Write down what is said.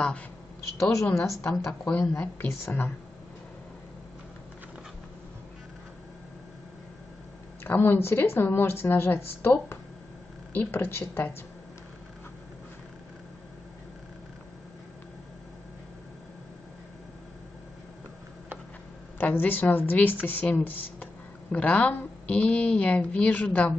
Что же у нас там такое написано? Кому интересно, вы можете нажать «Стоп» и прочитать. Так, здесь у нас 270 грамм, и я вижу.